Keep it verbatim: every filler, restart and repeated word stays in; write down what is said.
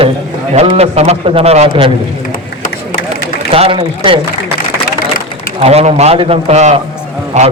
ಎಲ್ಲ ಸಮಸ್ತ ಜನರ ಆಗ್ರಹವಿದೆ. ಕಾರಣ ಇಷ್ಟೇ, ಅವನು ಮಾಡಿದಂತಹ ಆ.